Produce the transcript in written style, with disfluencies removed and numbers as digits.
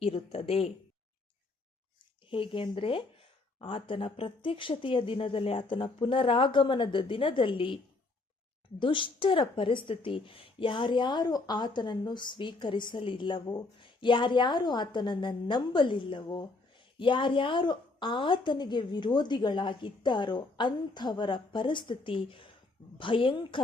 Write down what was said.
ಇರುತ್ತದೆ. ಹೇಗೆ ಅಂದರೆ, ಆತನ ಪ್ರತ್ಯಕ್ಷತೆಯ ದಿನದಲ್ಲಿ, ಆತನ ಪುನರಾಗಮನದ ದಿನದಲ್ಲಿ ದುಷ್ಟರ ಪರಿಸ್ಥಿತಿ, ಯಾರ್ಯಾರು ಆತನನ್ನು ಸ್ವೀಕರಿಸಲಿಲ್ಲವೋ, ಯಾರ್ಯಾರು ಆತನನ್ನು ನಂಬಲಿಲ್ಲವೋ, ಯಾರ್ಯಾರು ಆತನಿಗೆ ವಿರೋಧಿಗಳಾಗಿದ್ದಾರೋ ಅಂಥವರ ಪರಿಸ್ಥಿತಿ ಭಯಂಕರ.